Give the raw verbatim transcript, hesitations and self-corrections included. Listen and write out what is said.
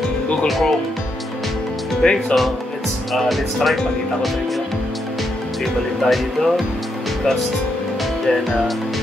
Google Chrome. Okay, so let's uh, let's try. Pakita ko sa inyo. Okay, balik tayo dito. Cast. Then, uh,